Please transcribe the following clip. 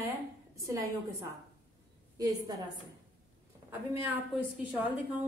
है सिलाइयों के साथ, ये इस तरह से। अभी मैं आपको इसकी शॉल दिखाऊं।